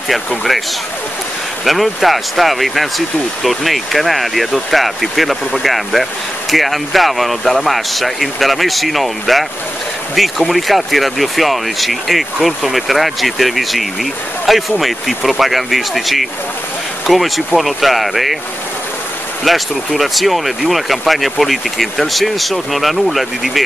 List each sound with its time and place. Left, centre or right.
0.3 s speech: centre
1.6 s speech: centre
10.5 s speech: centre
19.4 s speech: centre